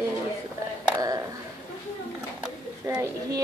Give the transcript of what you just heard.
Is right here.